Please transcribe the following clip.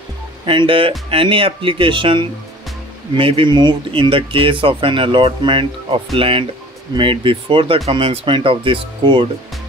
And any application may be moved in the case of an allotment of land made before the commencement of this code.